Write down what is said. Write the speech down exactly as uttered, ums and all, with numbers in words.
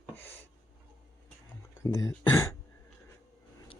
근데.